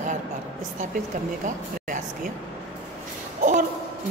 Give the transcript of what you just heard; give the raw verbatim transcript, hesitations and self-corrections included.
आधार पर स्थापित करने का प्रयास किया और।